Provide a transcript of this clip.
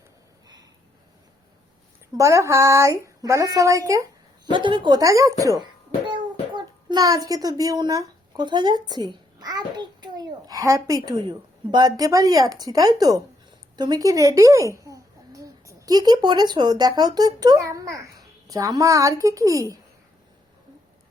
বলো হাই, বলো সবাইকে। মা, তুমি কোথায় যাচ্ছ? না, আজকে তো বিউ না। কোথায় যাচ্ছি? Happy to you birthday বাড়ি যাচ্ছি, তাই তো? তুমি কি রেডি? কি কি পরেছো দেখাও তো একটু। জামা, আর কি কি?